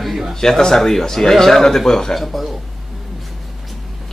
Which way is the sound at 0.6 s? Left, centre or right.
Centre.